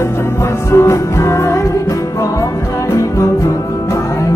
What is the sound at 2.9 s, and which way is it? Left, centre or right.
Music, left.